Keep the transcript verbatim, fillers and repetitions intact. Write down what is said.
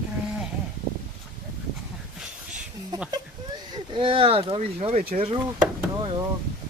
Já, to víš, na večeřu, no jo.